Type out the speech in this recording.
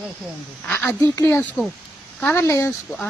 దీంట్లో వేసుకో, కవర్లో వేసుకో.